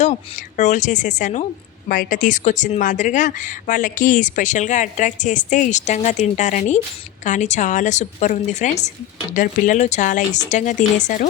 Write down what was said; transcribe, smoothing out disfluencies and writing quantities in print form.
Role చేసేసాను. బయట తీసుకొచ్చిన మాదిరిగా వాళ్ళకి స్పెషల్గా అట్రాక్ట్ చేస్తే ఇష్టంగా తింటారని. కానీ చాలా సూపర్ ఉంది ఫ్రెండ్స్. ఇద్దరు పిల్లలు చాలా ఇష్టంగా తినేశారు.